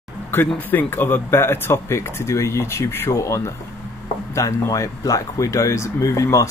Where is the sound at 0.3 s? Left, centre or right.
Left.